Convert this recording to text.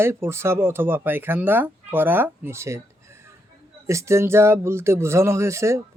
প্রস্রাব অথবা পায়খানা করা নিষেধ। ইস্তেঞ্জা বলতে বোঝানো হয়েছে।